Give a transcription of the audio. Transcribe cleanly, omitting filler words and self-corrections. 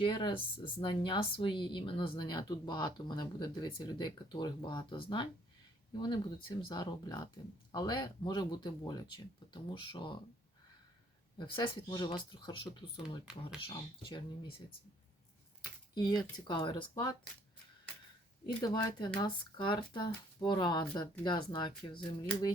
Через знання свої, именно знання. Тут багато мене буде дивитися людей, яких багато знань, і вони будуть цим заробляти. Але може бути боляче, тому що Всесвіт може вас хорошо трусунуть по грошам в червні місяці. І цікавий розклад. І давайте у нас карта порада для знаків землі.